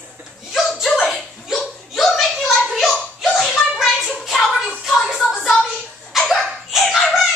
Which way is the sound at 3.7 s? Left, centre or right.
Centre.